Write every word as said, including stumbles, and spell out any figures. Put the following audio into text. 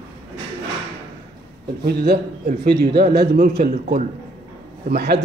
الفيديو ده الفيديو ده لازم يوصل للكل، ما حد.